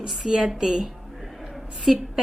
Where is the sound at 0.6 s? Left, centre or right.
Centre.